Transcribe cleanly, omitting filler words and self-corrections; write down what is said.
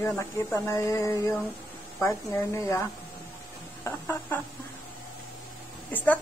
Yun, nakita na yung partner niya. Is that